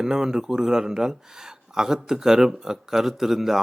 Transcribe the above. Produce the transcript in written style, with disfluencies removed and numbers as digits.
என்னவென்று கூறுகிறார் என்றால், அகத்து கருத்திருந்த.